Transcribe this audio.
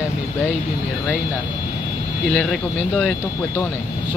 Mi baby, mi reina. Y les recomiendo estos cuetones.